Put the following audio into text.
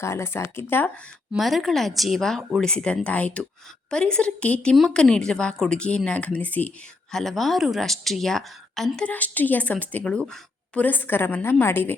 ಕಾಲ ಸಾಕಿದ್ದ ಮರಗಳ ಜೀವ ಉಳಿಸಿದಂತಾಯಿತು. ಪರಿಸರಕ್ಕೆ ತಿಮ್ಮಕ್ಕ ನೀಡಿರುವ ಕೊಡುಗೆಯನ್ನು ಗಮನಿಸಿ. ಹಲವಾರು ರಾಷ್ಟ್ರೀಯ, ಅಂತಾರಾಷ್ಟ್ರೀಯ ಸಂಸ್ಥೆಗಳು ಪುರಸ್ಕಾರವನ್ನು ಮಾಡಿವೆ.